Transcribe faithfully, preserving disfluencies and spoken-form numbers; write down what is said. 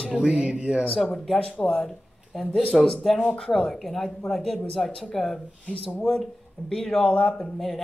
Bleed, yeah. So it would gush blood. And this So- was dental acrylic. And I, what I did was I took a piece of wood and beat it all up and made an